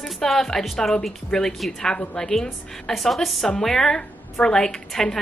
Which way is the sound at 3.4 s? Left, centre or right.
Centre.